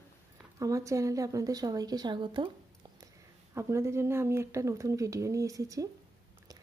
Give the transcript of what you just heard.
আমার চ্যানেলে আপনাদের সবাইকে স্বাগত। আপনাদের জন্য আমি একটা নতুন ভিডিও নিয়ে এসেছি।